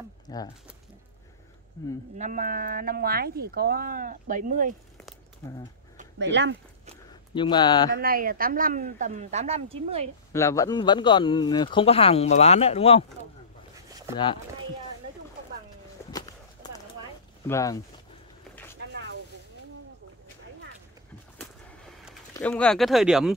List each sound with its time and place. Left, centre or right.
0.3 s a sound: centre
1.8 s speech: centre
2.1 s speech: right
6.1 s speech: right
7.3 s speech: centre
7.9 s speech: right
10.3 s speech: centre
14.1 s speech: centre
17.5 s speech: centre
18.5 s vehicle: centre
18.8 s a sound: right
22.3 s speech: centre